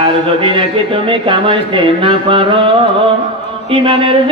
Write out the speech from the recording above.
আর যদি নাকি তুমি কামাইতে না পারো, ইমানের।